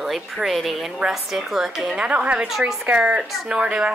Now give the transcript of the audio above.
Really pretty and rustic looking. I don't have a tree skirt, nor do I